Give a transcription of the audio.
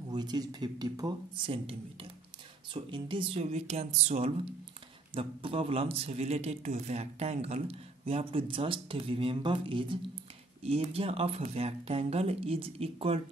which is 54 centimeter. So in this way we can solve the problems related to rectangle. We have to just remember is area of rectangle is equal